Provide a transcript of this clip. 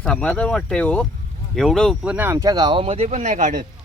समाधान वाटतंय हो. एवढं उत्पन्न आमच्या गावामध्ये पण नाही काढत.